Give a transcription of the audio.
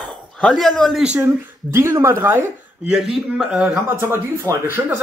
Hallihallo, Hallöchen, Deal Nummer 3, ihr lieben Rambazamba Deal-Freunde. Schön, dass